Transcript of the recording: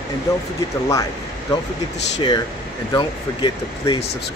And don't forget to like, don't forget to share, and don't forget to please subscribe.